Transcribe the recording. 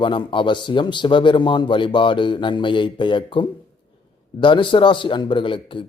கவனம் அவசியம். சிவபெருமான் வழிபாடு நன்மையை பயக்கும். தனுசு ராசி அன்பர்களுக்கு